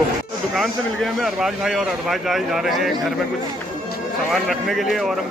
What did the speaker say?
तो दुकान से मिल गए हमें अरबाज भाई, और अरबाज भाई जा रहे हैं घर में कुछ सामान रखने के लिए, और हम।